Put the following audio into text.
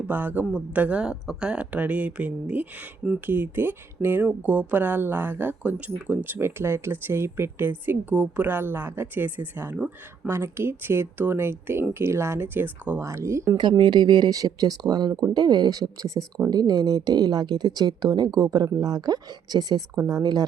బాగా ముద్దగా ఒక రెడీ అయిపోయింది. ఇంకైతే నేను గోపురాల్లాగా కొంచెం కొంచెం ఇట్లా ఇట్లా చేయి పెట్టేసి గోపురాల్లాగా చేసేసాను. మనకి చేత్తోనైతే ఇంక ఇలానే చేసుకోవాలి. ఇంకా మీరు వేరే షేప్ చేసుకోవాలనుకుంటే వేరే షేప్ చేసేసుకోండి. నేనైతే ఇలాగైతే చేత్తోనే గోపురం లాగా చేసేసుకున్నాను. ఇలా.